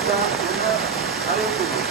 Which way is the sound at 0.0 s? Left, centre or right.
Centre.